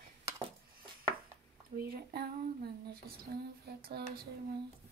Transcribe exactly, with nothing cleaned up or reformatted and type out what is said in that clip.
Read it now, and then I just move it closer, move.